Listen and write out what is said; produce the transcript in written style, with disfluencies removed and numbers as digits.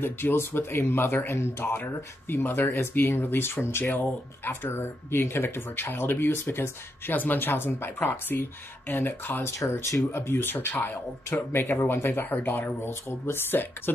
That deals with a mother and daughter. The mother is being released from jail after being convicted for child abuse because she has Munchausen by proxy, and it caused her to abuse her child to make everyone think that her daughter Rosegold was sick. So